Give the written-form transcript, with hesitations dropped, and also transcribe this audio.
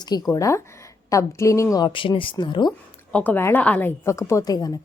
కూడా tub cleaning option ఇస్తున్నారు. ఒకవేళ అలా ఇవ్వకపోతే కనుక.